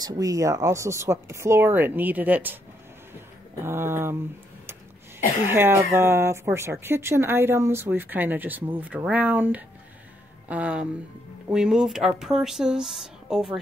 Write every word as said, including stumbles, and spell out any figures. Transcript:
We uh, also swept the floor. It needed it. Um, we have, uh, of course, our kitchen items. We've kind of just moved around. Um, we moved our purses over